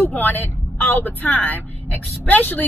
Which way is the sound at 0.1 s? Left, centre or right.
Left.